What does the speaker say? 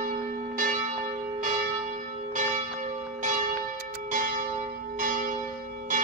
(no speech)